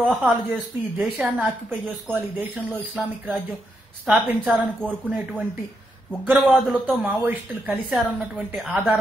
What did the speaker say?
ద్రోహాలు చేస్తూ ఈ దేశాన్ని ఆక్యుపై చేసుకోవాలి, ఈ దేశంలో ఇస్లామిక్ రాజ్యం స్థాపించాలని కోరుకునేటువంటి ఉగ్రవాదులతో మావోయిస్టులు కలిశారన్నటువంటి ఆధారం.